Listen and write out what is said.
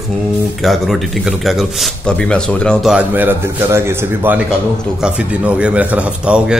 हूँ, क्या करूँ, एडिटिंग करूँ, क्या करूँ। तो अभी मैं सोच रहा हूँ, तो आज मेरा दिल कर रहा है कि इसे भी बाहर निकालूँ। तो काफ़ी दिन हो गए, मेरा ख्याल हफ्ता हो गया।